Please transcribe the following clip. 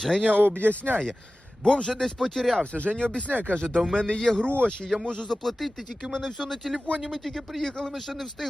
Женя об'ясняє. Бомж вже десь потерявся. Женя об'ясняє, каже: "Да в мене є гроші, я можу заплатити, тільки в мене все на телефоні, ми тільки приїхали, ми ще не встигли".